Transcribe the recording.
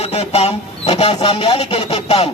ఓటేద్దాం, ప్రజాస్వామ్యాన్ని గెలిపిద్దాం.